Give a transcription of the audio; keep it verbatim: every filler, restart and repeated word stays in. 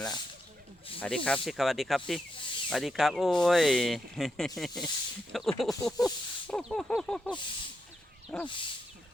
สวัสดีครับสิสวัสดีครับสิสวัสดีครับ โอ้ย